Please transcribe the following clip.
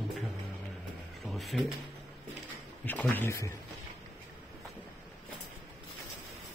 Donc je le refais. Je crois que je l'ai fait.